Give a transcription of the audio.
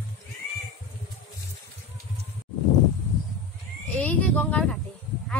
এই যে গঙ্গার ঘাটে।